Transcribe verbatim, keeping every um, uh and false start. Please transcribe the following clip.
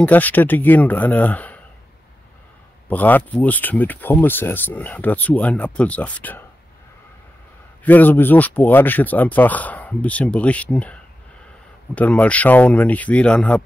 Gaststätte gehen und eine Bratwurst mit Pommes essen. Dazu einen Apfelsaft. Ich werde sowieso sporadisch jetzt einfach ein bisschen berichten und dann mal schauen, wenn ich W L A N habe.